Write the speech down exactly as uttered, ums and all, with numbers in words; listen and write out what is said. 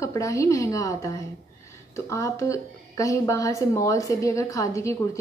कपड़ा ही महंगा आता है। तो आप कहीं बाहर से मॉल से भी अगर खादी की कुर्ती।